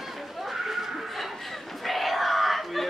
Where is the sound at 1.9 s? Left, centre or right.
Centre.